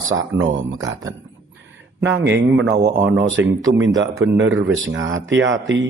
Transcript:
Sakno mekaten. Nanging menawa ana sing tumindak bener wis ngati-ati.